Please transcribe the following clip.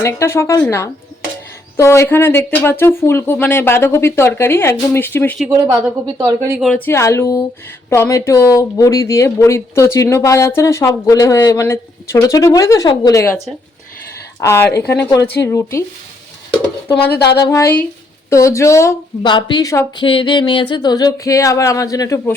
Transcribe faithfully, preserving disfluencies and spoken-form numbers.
অনেকটা সকাল না। তো এখানে দেখতে পাচ্ছ ফুলকপি মানে বাঁধাকপির তরকারি, একদম মিষ্টি মিষ্টি করে বাঁধাকপির তরকারি করেছি, আলু টমেটো বড়ি দিয়ে। বড়ির তো চিহ্ন পাওয়া যাচ্ছে না, সব গলে হয়ে মানে ছোট ছোট বড়ি তো সব গলে গেছে। আর এখানে করেছি রুটি। তোমাদের দাদা ভাই তোজো বাপি সব খেয়ে দিয়ে নিয়েছে। তোজো খেয়ে আবার আমার জন্য একটু।